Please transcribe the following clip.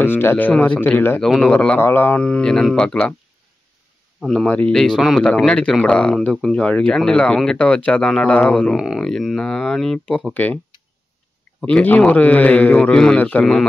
Statue மாதிரி தெரியல, ஏதோ ஒன்று வரலாம். காளான் என்னன்னு பார்க்கலாம். அந்த மாதிரி. டேய் சோனமுத்தா, பின்னாடி திரும்புடா. வந்து கொஞ்சம் அழுகி கேண்டில் அவங்ககிட்ட வச்சாதானடா வரும். என்ன நீ இப்போ? ஓகே, இங்கேயும் ஒரு ஹியூமன் இருக்காங்க.